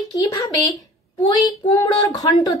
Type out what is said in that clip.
কিভাবে পুঁই কুমড়োর ঘন্ট।